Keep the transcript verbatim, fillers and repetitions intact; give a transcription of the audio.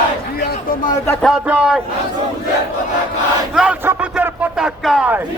জিয়া তোমায় দেখা যায় লাল সবুজের পতাকায়।